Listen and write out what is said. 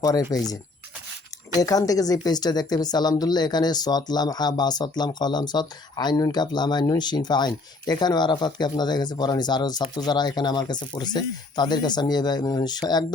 পরের পেজে এখান থেকে যে পেজটা দেখতে পাচ্ছি আলহামদুলিল্লাহ, এখানে সত লাম হা বা সত লাম খলাম সত আইন নুন কাপ লাম আইন নুন শিন ফা আইন। এখানেও আরাফাতকে আপনাদের কাছে পড়ানো হয়েছে। আরও ছাত্র যারা এখানে আমার কাছে পড়ছে তাদের কাছে আমি এবার একদম।